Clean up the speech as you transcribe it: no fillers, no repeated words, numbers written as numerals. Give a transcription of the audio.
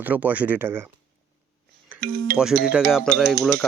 মাত্র 65 টাকা। 65 টাকা আপনারা এগুলো।